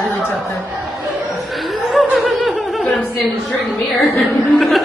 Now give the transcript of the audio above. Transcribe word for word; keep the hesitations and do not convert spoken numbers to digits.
But I'm standing straight in the mirror.